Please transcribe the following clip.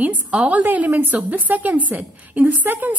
Means all the elements of the second set. In the second